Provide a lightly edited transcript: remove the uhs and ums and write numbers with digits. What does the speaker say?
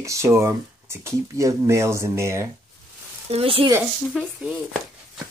Sure to keep your mails in there. Let me see this. Let me see.